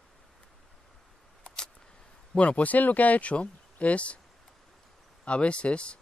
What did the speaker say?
Bueno, pues él lo que ha hecho es, a veces,